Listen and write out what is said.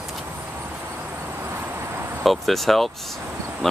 Hope this helps. Let